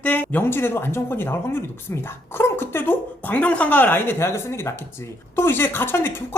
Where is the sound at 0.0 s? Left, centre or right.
Left.